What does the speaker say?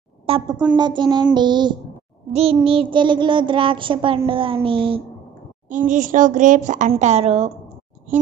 తప్పకుండా తినండి. దీన్ని తెలుగులో ద్రాక్ష పండు అని, ఇంగ్లీష్లో గ్రేప్స్ అంటారు.